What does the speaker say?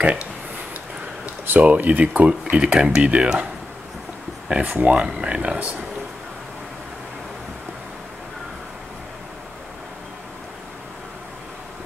Okay, so it can be the F1 minus.